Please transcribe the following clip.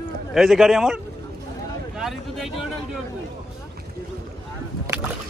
এই যে গাড়ি আমার।